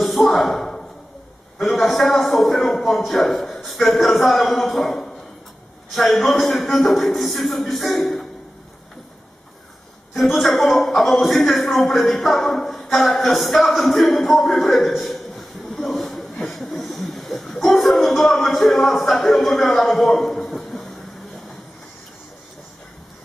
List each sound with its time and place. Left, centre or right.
0.4 s a man's voice: centre
1.7 s a man's voice: centre
5.9 s a man's voice: centre
10.1 s a man's voice: centre
12.9 s speech: left
13.2 s a man's voice: centre
15.9 s a sound: centre
16.4 s music: centre
19.6 s a man's voice: centre